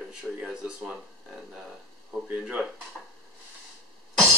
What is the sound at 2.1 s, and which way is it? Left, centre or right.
Speech, centre.